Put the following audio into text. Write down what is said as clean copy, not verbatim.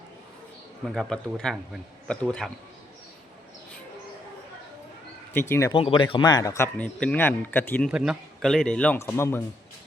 เบิ่งครับประตูทางเพิ่นประตูถ้ำ จริงๆเนี่ยผมก็บ่ได้เข้ามาดอกครับ นี่เป็นงานกฐินเพิ่นเนาะก็เลยได้ลองเข้ามาเมือง